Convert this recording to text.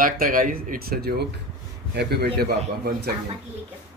था guys, it's a joke. Happy birthday papa once again.